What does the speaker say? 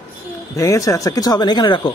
ভেঙেছে? আচ্ছা কিছু হবে না, এখানে রাখো।